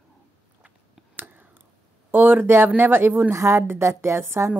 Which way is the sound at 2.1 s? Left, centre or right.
Right.